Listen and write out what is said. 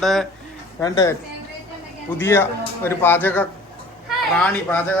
വേണ്ടേ പുതിയ ഒരു പാചക റാണി, പാചക.